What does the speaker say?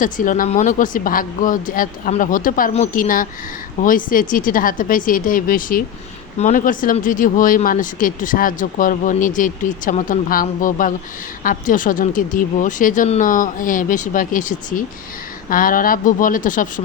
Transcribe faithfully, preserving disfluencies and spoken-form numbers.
ছিল না, মনে করছি ভাগ্য আমরা হতে পারবো কি না, হয়েছে চিঠিটা হাতে পাইছি এটাই বেশি। মনে করছিলাম যদি হই মানুষকে একটু সাহায্য করব, নিজে একটু ইচ্ছা মতন ভাঙবো বা আত্মীয় স্বজনকে দিব, সেজন্য বেশিরভাগ এসেছি। আর ওর আব্বু বলে তো সবসময়।